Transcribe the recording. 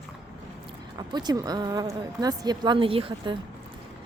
А потім в нас є плани їхати.